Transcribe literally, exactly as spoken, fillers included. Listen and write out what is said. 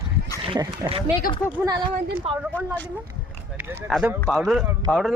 Makeup खपून आला म्हणते, powder कोण लावते मग? आता पावडर पावडर.